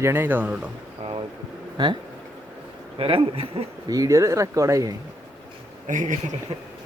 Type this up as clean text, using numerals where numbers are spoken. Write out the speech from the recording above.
ബിരിയാണി ആയി തോന്നുന്നു കേട്ടോ. വീഡിയോ റെക്കോർഡായി.